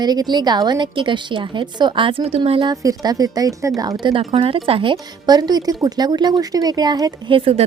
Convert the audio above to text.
अमेरिकेतली गावं नक्की कशी आहेत. सो आज मी तुम्हाला फिरता फिरता इथलं गाव तर दाखवणारच आहे, परंतु इथे कुठल्या कुठल्या गोष्टी वेगळ्या आहेत हे सुद्धा.